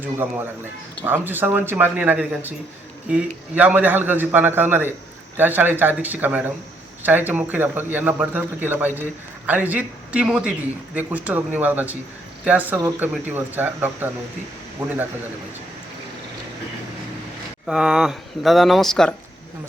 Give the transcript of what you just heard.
जीव गमवावा लागला आहे. आमची सर्वांची मागणी आहे नागरिकांची की यामध्ये हलगर्जीपणा करणारे त्या शाळेच्या अधीक्षिका मॅडम, शाळेचे मुख्याध्यापक यांना बडतर्फ केलं पाहिजे आणि जी टीम होती ती ते कुष्ठरोग निवारणाची, त्या सर्व कमिटीवरच्या डॉक्टरांवरती गुन्हे दाखल झाले पाहिजे. दादा नमस्कार.